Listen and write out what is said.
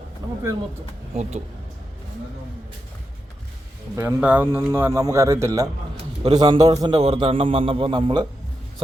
நம்ம பேர் முத்து. മുത്തു. അപ്പോൾ എന്താവുന്നെന്ന് നമുക്കറിയത്തില്ല. ഒരു സന്തോഷത്തിന്റെ പുറത്ത് അണ്ണൻ വന്നപ്പോൾ നമ്മൾ.